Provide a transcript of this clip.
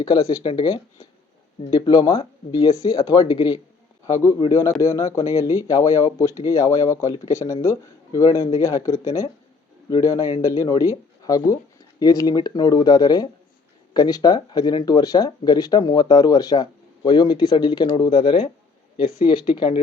ಅಸಿಸ್ಟೆಂಟ್ಗೆ diploma, BSc ಅಥವಾ degree. ಹಾಗೂ ವಿಡಿಯೋನ ಕೊನೆಯಲ್ಲಿ ಯಾವ ಯಾವ ಪೋಸ್ಟ್ಗೆ ಯಾವ ಯಾವ ಕ್ವಾಲಿಫಿಕೇಷನ್ ಎಂದು ವಿವರಣೆಯೊಂದಿಗೆ ಹಾಕಿರುತ್ತೇನೆ. ವಿಡಿಯೋನ ಎಂಡಲ್ಲಿ ನೋಡಿ. ಹಾಗೂ ಏಜ್ ಲಿಮಿಟ್ ನೋಡುವುದಾದರೆ ಕನಿಷ್ಠ 18 ವರ್ಷ, ಗರಿಷ್ಠ 36 ವರ್ಷ. ವಯೋಮಿತಿ ಸಡಿಲಿಕೆ ನೋಡುವುದಾದರೆ SC, ST candidate.